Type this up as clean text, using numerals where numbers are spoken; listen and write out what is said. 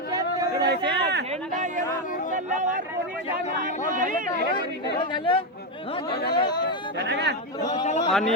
आणि.